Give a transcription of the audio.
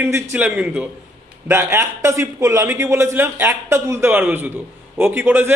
দিচ্ছিলাম কিন্তু দেখ একটা শিফট করলো, আমি কি বলেছিলাম একটা তুলতে পারবে শুধু, ও কি করেছে?